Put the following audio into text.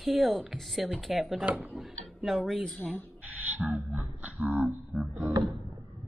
Killed Silly Cat for no reason.